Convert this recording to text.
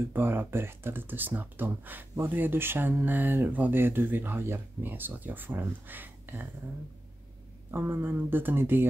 Bara berätta lite snabbt om vad det är du känner, vad det är du vill ha hjälp med så att jag får ja, men en liten idé.